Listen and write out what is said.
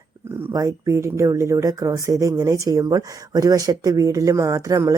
white ബീഡിന്റെ ഉള്ളിലൂടെ cross ചെയ്ത് ഇങ്ങനെ ചെയ്യുമ്പോൾ ഒരു വശത്ത് ബീഡിൽ മാത്രം നമ്മൾ